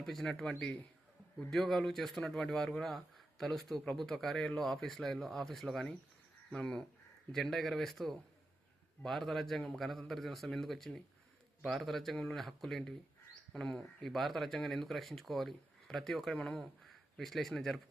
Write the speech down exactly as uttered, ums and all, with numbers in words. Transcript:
కల్పించినటువంటి ఉద్యోగాలు చేస్తున్నటువంటి వారు కూడా తలుస్తూ ప్రభుత్వ కార్యాలయాల్లో, ఆఫీసులలో ఆఫీసులో కానీ మనము జెండా ఎగరవేస్తూ భారత రాజ్యాంగం గణతంత్ర దినోత్సవం ఎందుకు వచ్చింది, భారత రాజ్యాంగంలోని హక్కులు ఏంటివి, మనము ఈ భారత రాజ్యాంగాన్ని ఎందుకు రక్షించుకోవాలి, ప్రతి ఒక్కటి మనము విశ్లేషణ జరుపు.